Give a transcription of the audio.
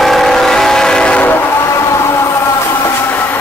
(no speech)